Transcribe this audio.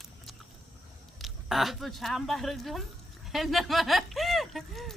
அடுப்பு சாம்பாருக்கும் என்ன?